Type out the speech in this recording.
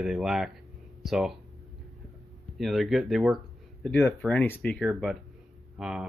They lack. So, you know, they're good. They work. They do that for any speaker, but